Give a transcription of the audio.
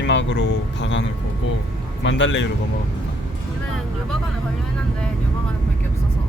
마지막으로 바간을 보고 만달레이로 넘어갑니다. 원래는 유바간을 가려 했는데 유바간은 볼 게 없어서.